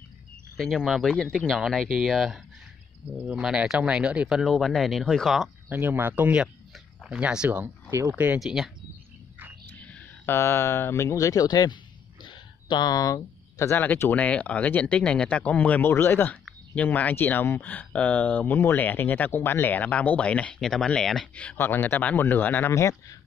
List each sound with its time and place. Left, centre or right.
0.6 s speech: centre
3.1 s speech: centre
4.4 s speech: centre
5.7 s speech: right
7.0 s speech: centre
8.4 s speech: centre
9.7 s a sound: left
10.3 s speech: left
11.4 s a sound: left
13.7 s speech: left
15.8 s speech: left; by 21.5 s centre
21.5 s speech: left
22.7 s speech: left